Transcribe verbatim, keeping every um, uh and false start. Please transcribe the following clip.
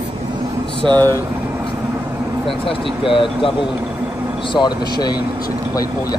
So, fantastic uh, double-sided machine to complete all your